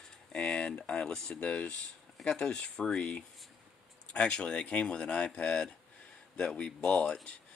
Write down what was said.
And I listed those. I got those free. Actually, they came with an iPad that we bought.